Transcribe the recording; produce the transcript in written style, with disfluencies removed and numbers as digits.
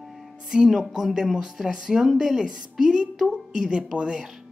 Sino con demostración del Espíritu y de poder.